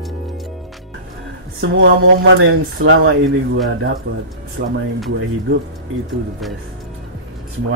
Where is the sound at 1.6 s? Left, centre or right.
Right.